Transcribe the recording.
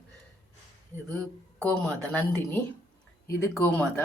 இது கோமாதா நந்தினி, இது கோமாதா.